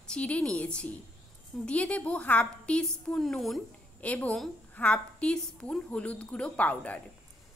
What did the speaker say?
চিড়ে নিয়েছি। দিয়ে দেব হাফ টি স্পুন নুন এবং হাফ টি স্পুন হলুদ গুঁড়ো পাউডার।